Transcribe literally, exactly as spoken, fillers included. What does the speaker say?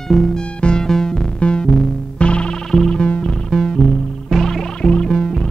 (no speech)